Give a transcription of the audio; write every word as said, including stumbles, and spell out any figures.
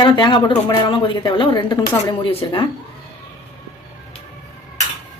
தேங்காய் போட்டு ரொம்ப நேரம்லாம் கொதிக்க தேவையில்ல, ஒரு ரெண்டு நிமிஷம் அப்படியே மூடி வச்சிருக்கேன்.